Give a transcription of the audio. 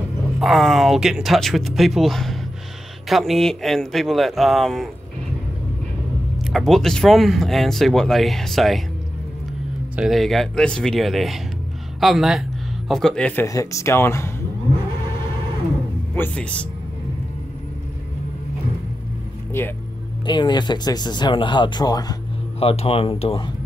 I'll get in touch with the people, company, and the people that I bought this from and see what they say. So there you go, there's the video there. Other than that, I've got the FXX going with this. Yeah, even the FXX is having a hard time doing.